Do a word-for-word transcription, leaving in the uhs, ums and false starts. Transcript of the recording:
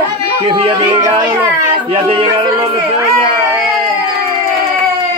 Que si ya te llegaron los, ya te llegaron los deseos ya.